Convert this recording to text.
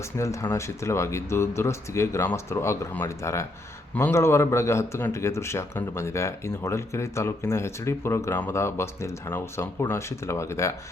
Bus ನಿಲ್ದಾಣ ಶಿಥಿಲವಾಗಿದ್ದು ದುರಸ್ತಿಗೆ ಗ್ರಾಮಸ್ಥರು ಆಗ್ರಹ ಮಾಡಿದ್ದಾರೆ. ಮಂಗಳವಾರ ಬೆಳಗ್ಗೆ 10 ಗಂಟೆಗೆ ದೃಶ್ಯ ಕಂಡುಬಂದಿದೆ. ಇನ್ನು ಹೊಳಲ್ಕೆರೆ ತಾಲೂಕಿನ ಹೆಚ್ಡಿಪುರ ಗ್ರಾಮದ ಬಸ್ ನಿಲ್ದಾಣವು ಸಂಪೂರ್ಣ ಶಿಥಿಲವಾಗಿದೆ.